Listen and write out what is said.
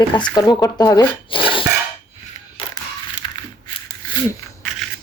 কাজকর্ম করতে হবে।